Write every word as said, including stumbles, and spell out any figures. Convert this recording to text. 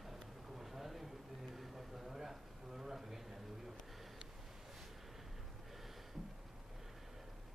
Como sala de, de, de un cuarto de hora, solo era una pequeña, digo yo.